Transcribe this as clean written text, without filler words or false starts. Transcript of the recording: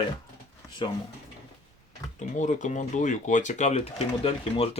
Всьому. Тому рекомендую, кого цікавлять такі модельки, можете.